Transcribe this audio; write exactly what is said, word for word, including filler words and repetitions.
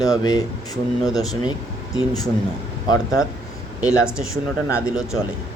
হবে শূন্য দশমিক তিন শূন্য, অর্থাৎ এই লাস্টের শূন্যটা না দিলেও চলে।